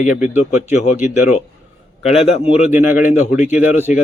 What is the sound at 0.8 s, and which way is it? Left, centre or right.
Speech, left.